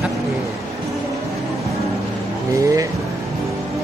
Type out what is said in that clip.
นี่